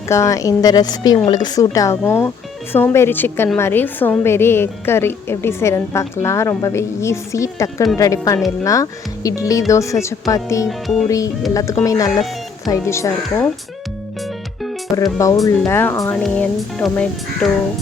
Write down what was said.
இந்த ரெசிபி உங்களுக்கு சூட் ஆகும். சோம்பேறி சிக்கன் மாதிரி சோம்பேறி எக் கறி எப்படி செய்கிறேன்னு பார்க்கலாம். ரொம்பவே ஈஸி, டக்குன்னு ரெடி பண்ணிடலாம். இட்லி, தோசை, சப்பாத்தி, பூரி எல்லாத்துக்குமே நல்ல சைட் டிஷ்ஷாக இருக்கும். ஒரு பவுலில் ஆனியன், டொமேட்டோ,